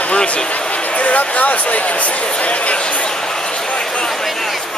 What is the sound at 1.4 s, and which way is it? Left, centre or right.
Speech, left.